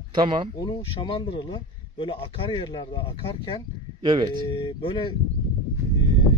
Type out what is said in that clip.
Tamam. Onu şamandıralı böyle akar yerlerde akarken Evet. Böyle.